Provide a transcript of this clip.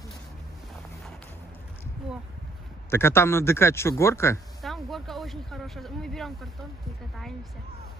Во. Так а там на ДК что, горка? Там горка очень хорошая. Мы берем картон и катаемся.